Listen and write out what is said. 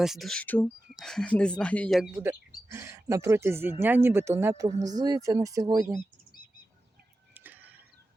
Без дощу. Не знаю, як буде на протязі дня, нібито не прогнозується на сьогодні.